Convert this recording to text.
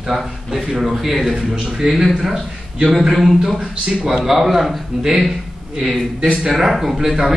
De Filología y de Filosofía y Letras. Yo me pregunto si cuando hablan de desterrar completamente